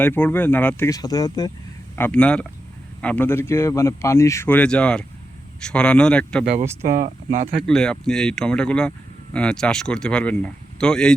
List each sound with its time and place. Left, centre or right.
0.0 s speech: centre
6.4 s speech: right
7.7 s speech: centre